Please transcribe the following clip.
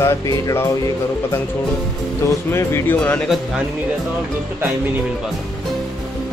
पेच चढ़ाओ, ये करो, पतंग छोड़ो, तो उसमें वीडियो बनाने का ध्यान ही नहीं रहता और दोस्तों टाइम भी नहीं मिल पाता।